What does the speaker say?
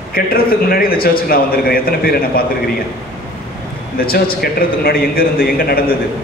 கெட்டுறதுக்கு முன்னாடி இந்த சர்ச்சுக்கு நான் வந்திருக்கிறேன். எத்தனை பேர் என்ன பார்த்துருக்கிறீங்க? இந்த சர்ச் கெட்டுறதுக்கு முன்னாடி எங்கேருந்து எங்கே நடந்தது?